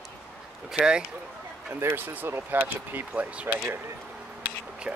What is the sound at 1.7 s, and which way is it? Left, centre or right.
Speech, right.